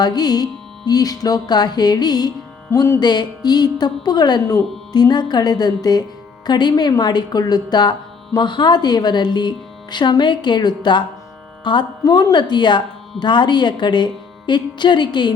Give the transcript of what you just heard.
ಈ ಶ್ಲೋಕ ಹೇಳಿ ಮುಂದೆ ಈ ತಪ್ಪುಗಳನ್ನು ದಿನ ಕಳೆದಂತೆ ಕಡಿಮೆ ಮಾಡಿಕೊಳ್ಳುತ್ತಾ ಮಹಾದೇವನಲ್ಲಿ ಕ್ಷಮೆ ಕೇಳುತ್ತಾ ಆತ್ಮೋನ್ನತಿಯ ದಾರಿಯ ಕಡೆ ಎಚ್ಚರಿಕೆಯಿಂದ.